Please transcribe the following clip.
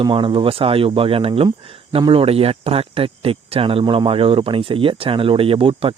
விவசாய உபகரணங்களும் நம்மளுடைய tractor tech channel மூலமாக விற்பனை செய்ய சேனலுடைய போட் பக்கம்.